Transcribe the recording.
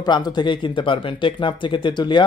প্রান্ত থেকেই কিনতে পারবেন, টেকনাফ থেকে তেঁতুলিয়া।